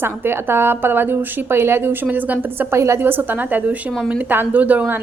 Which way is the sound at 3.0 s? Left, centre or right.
Right.